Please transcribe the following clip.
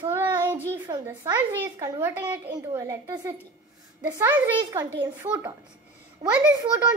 Solar energy from the sun's rays, converting it into electricity. The sun's rays contains photons. When these photons